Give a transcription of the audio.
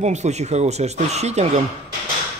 Любом случае хорошая, что с читингом.